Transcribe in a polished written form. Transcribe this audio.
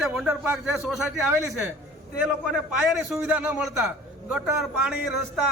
Wonder park જે society આવેલી છે તે લોકોને પાયાની સુવિધા ન મળતા ગટર, પાણી, રસ્તા.